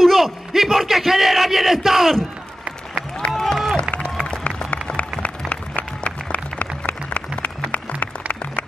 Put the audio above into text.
Y porque genera bienestar.